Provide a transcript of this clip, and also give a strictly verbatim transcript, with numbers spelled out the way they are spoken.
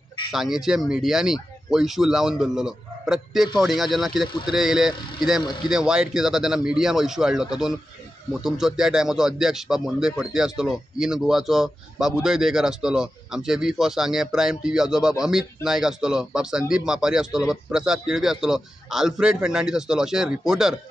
सांगेचे मिडियांनी हो इशू लावन धरलेलो. प्रत्येक फावट हिंगा जेन्ना कितें कुत्रे येयले, कितें कितें वायट कितें जाता तेन्ना मिडियान हो इशू हाडलो. तातूंत तुमचो त्या टायमाचो अध्यक्ष बाब मोंदे फडते आसतलो, इन गोवाचो बाब उदय देकर आसतलो, आमचे V for Sanguem prime T V हाजो बाब अमीत नायक आसतलो, बाब संदीप मापारी आसतलो, बाब प्रसाद तिळवे आसतलो, आल्फ्रेड फेर्नांडीस आसतलो, अशे रिपोर्टर.